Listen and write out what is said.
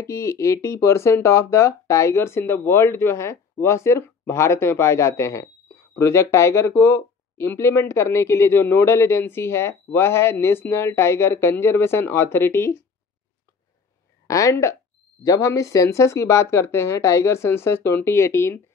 कि 80% of the tigers in the world जो हैं वह सिर्फ भारत में पाए जाते हैं। प्रोजेक्ट टाइगर को इम्प्लीमेंट करने के लिए जो नोडल एजेंसी है वह है national tiger conservation authority. And जब हम इस सेंसस की बात करते हैं, टाइगर सेंसस 2018,